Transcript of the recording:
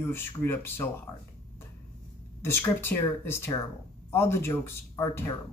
You have screwed up so hard. The script here is terrible. All the jokes are terrible.